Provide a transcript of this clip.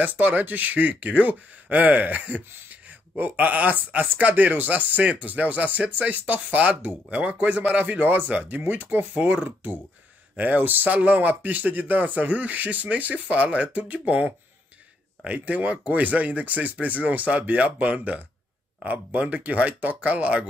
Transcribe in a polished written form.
Restaurante chique, viu? É. As cadeiras, os assentos, né? Os assentos é estofado, é uma coisa maravilhosa, de muito conforto. É, o salão, a pista de dança, vixe, isso nem se fala, é tudo de bom. Aí tem uma coisa ainda que vocês precisam saber, a banda. A banda que vai tocar lá.